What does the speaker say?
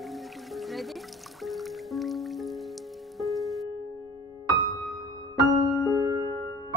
Ready?